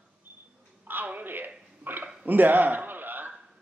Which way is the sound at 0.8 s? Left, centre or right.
Right.